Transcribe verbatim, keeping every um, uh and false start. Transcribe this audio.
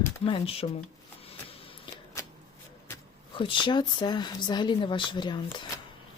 Меншому. Хоча це взагалі не ваш варіант.